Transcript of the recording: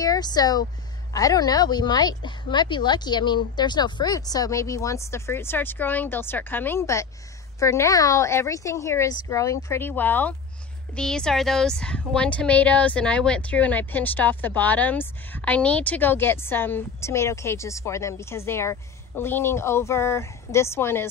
Here, so I don't know, we might be lucky. I mean, there's no fruit, so maybe once the fruit starts growing, they'll start coming. But for now, everything here is growing pretty well. These are those one tomatoes, and I went through and I pinched off the bottoms. I need to go get some tomato cages for them because they are leaning over. This one is